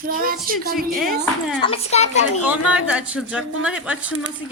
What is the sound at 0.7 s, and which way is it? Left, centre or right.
Speech, centre.